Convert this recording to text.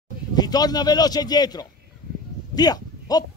Ritorna veloce dietro. Via, hop.